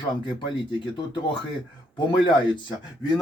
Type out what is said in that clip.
Політики тут трохи помиляються. Війна.